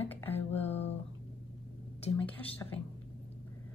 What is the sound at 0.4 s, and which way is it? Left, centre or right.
Music, left.